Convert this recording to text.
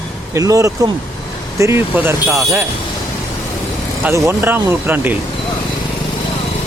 எல்லோருக்கும் தெரிவிப்பதற்காக அது 1ஆம் நூற்றாண்டில்.